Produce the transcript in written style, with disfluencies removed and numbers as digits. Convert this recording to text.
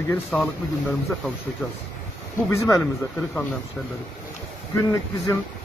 Geri sağlıklı günlerimize kavuşacağız. Bu bizim elimizde Kırıkhanlı hemşerileri. Günlük bizim